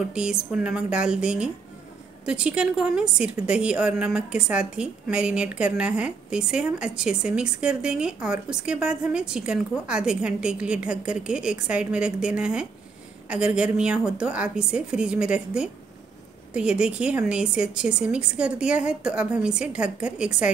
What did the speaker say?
Teaspoon नमक डाल देंगे। तो चिकन को हमें सिर्फ दही और नमक के साथ ही मैरिनेट करना है। तो इसे हम अच्छे से मिक्स कर देंगे और उसके बाद हमें चिकन को आधे घंटे के लिए ढक करके एक साइड में रख देना है। अगर गर्मियाँ हो तो आप इसे फ्रिज में रख दें। तो ये देखिए हमने इसे अच्छे से मिक्स कर दिया है। तो अब हम इसे ढककर एक साइड।